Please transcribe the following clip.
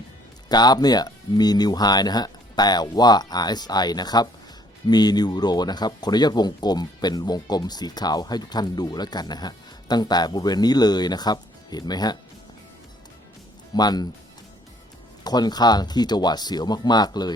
กราฟเนี่ยมี new high นะฮะ แต่ว่า RSI นะครับ มี new low นะครับขออนุญาตวงกลมเป็นวงกลมสีขาวให้ทุกท่านดูแล้วกันนะฮะ ตั้งแต่บริเวณนี้เลยนะครับ เห็นไหมฮะ มัน ค่อนข้างที่จะหวาดเสียวมากๆเลย